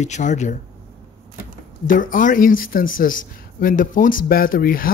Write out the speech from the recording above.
Charger. There are instances when the phone's battery